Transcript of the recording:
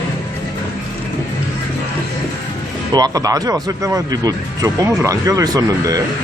아까 낮에 왔을 때만 해도 이거 저 고무줄 안 껴져 있었는데.